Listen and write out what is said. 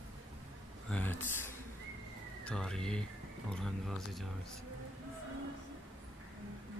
Evet. Tarihi Orhan Gazi Camisi.